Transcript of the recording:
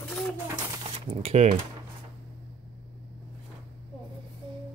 Okay.